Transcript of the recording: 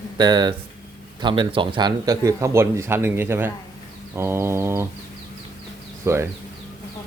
แต่ทำเป็นสองชั้นก็คือข้างบนอีกชั้นหนึ่งนี้ใช่ไหม ใช่ อ๋อ สวย แล้วก็